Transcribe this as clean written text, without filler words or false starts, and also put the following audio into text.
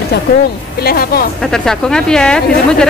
Jagung, pilih apa? Dadar jagung apa ya? Dirimu jare.